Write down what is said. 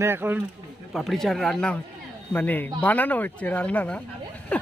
এখন পাপড়ি চাট রান্না মানে বানানো হচ্ছে, রান্না না।